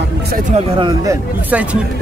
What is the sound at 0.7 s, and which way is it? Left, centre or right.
Speech, centre.